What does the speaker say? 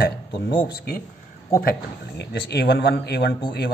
है तो नोब्स के कोफैक्टर निकलेंगे, जैसे A11, A12, A।